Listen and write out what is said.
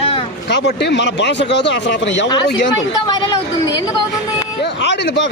కాబట్టి మన భాష కాదు అసలు అతను ఎవరు ఏందో. ఇంకా వైరల్ అవుతుంది. ఎందుకు అవుతుంది? ఆడింది బాగా.